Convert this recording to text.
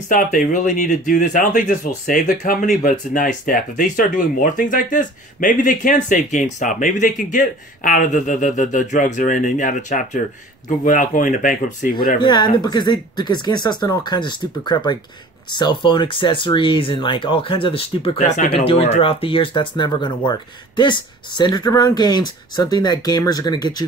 GameStop, they really need to do this. I don't think this will save the company, but it's a nice step. If they start doing more things like this, maybe they can save GameStop. Maybe they can get out of the drugs they're in and out of chapter without going to bankruptcy, whatever. Yeah, and because GameStop's done all kinds of stupid crap like cell phone accessories and like all kinds of other stupid crap they've been doing throughout the years. That's never going to work. This centered around games, something that gamers are going to get you.